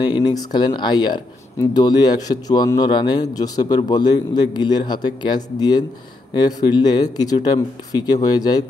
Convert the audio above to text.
Innings খেলেন আইয়ার। দলীয় 154 রানে জোসেফের বলে গিলের হাতে ক্যাচ দিয়ে ফিরলে কিছুটা ফিকে হয়ে যায়।